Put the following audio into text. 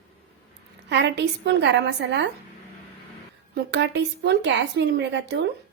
அரை teaspoon garam masala, 3/4 teaspoon Kashmiri மிளகாத்தூள்.